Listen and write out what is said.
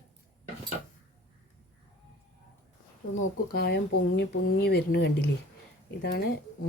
നോക്കൂ, കായം പൊങ്ങി പൊങ്ങി വരുന്നത് കണ്ടില്ലേ? ഇതാണ്.